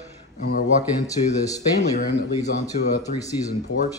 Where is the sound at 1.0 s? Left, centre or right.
Centre.